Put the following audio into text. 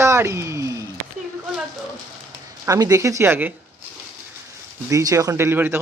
Sari. Seal খোলা তো। আমি দেখেছি আগে, দিয়েছে যখন ডেলিভারি তখন।